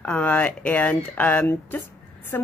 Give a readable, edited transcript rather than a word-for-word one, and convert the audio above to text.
And just some